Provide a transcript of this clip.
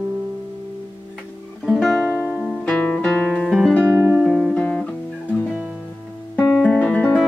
(no speech)